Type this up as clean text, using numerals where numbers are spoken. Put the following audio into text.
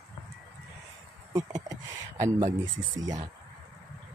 An mangisi siya.